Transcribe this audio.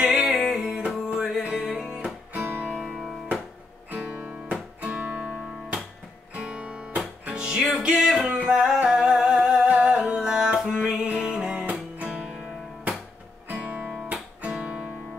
It away. But you've given my life meaning.